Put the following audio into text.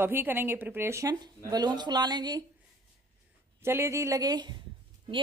अभी करेंगे preparation. Balloon फुला लें जी। चलिए जी लगे। ये।